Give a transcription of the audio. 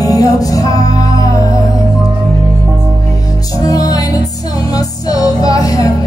Apart, trying to tell myself I have.